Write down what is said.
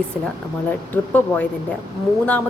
നമ്മൾ ട്രിപ്പ് പോയതിന്റെ മൂന്നാമത്തെ.